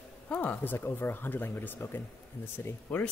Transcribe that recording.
Huh. There's like over 100 languages spoken in the city. What are